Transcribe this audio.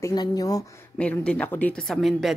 Tingnan nyo, mayroon din ako dito sa main bed.